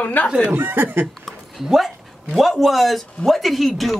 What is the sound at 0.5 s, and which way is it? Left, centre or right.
Speech, right.